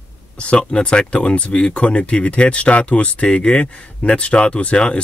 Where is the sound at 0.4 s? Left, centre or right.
Left.